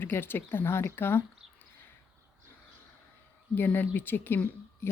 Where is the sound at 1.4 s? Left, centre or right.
Centre.